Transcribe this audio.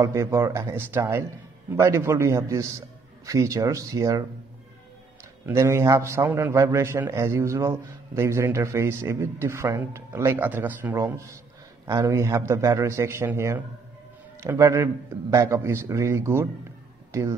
Wallpaper and style. By default we have these features here. Then we have sound and vibration. As usual, the user interface a bit different like other custom ROMs. And we have the battery section here, and battery backup is really good till.